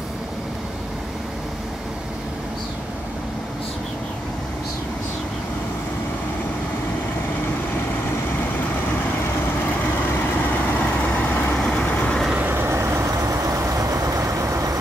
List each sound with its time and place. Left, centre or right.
9.2 s vehicle: left
11.5 s vehicle: centre
12.4 s vehicle: right
12.7 s vehicle: right